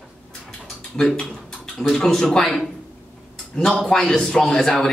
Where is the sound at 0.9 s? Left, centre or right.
Centre.